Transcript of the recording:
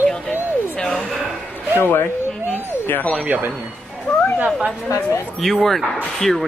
Y'all did, so. No way. Mm-hmm. Yeah. How long have y'all been here? About 5 minutes. You weren't here when